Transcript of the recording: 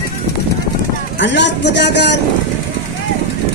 An last mo dagan.